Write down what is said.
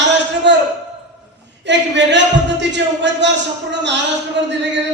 महाराष्ट्रभर एक वेगळ्या पद्धतीचे उमेदवार संपूर्ण महाराष्ट्रभर दिले गेले.